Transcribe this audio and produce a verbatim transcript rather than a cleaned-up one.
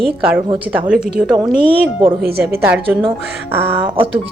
কারণ হচ্ছে তাহলে ভিডিওটা অনেক বড় হয়ে যাবে, তার জন্য অত।